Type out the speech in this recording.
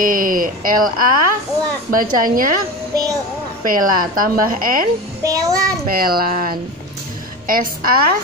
L A bacanya Pela. Pela tambah N Pelan. Pelan. S A.